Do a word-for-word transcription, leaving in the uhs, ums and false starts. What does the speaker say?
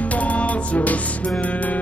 Balls are spin.